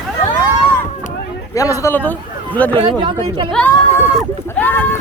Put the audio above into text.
এ আমার জুতা লো তো, জুতা দিল, জুতা দিল।